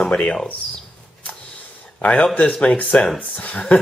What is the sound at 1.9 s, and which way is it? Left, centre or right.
Speech, left.